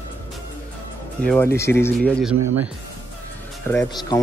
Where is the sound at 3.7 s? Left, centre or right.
Centre.